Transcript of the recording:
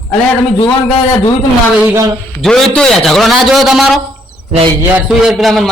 અરે યાર, તમે જોવાનું કે યાર, જોયું તો ના આવે ઈ ગણ. જોયું તું યાર, ઝઘડો ના જોયો તમારો? એટલે યાર શું યાર, પેલા મને.